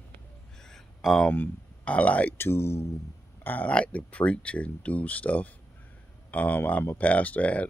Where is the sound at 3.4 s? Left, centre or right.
Left.